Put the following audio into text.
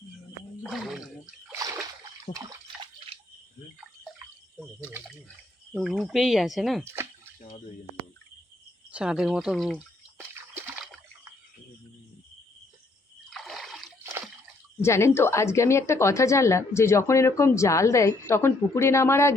রূপেই আছে না, চাঁদের মতো রূপ। জানেন তো, আজকে আমি একটা কথা জানলাম যে যখন এরকম জাল দেয় তখন পুকুরে নামার আগে।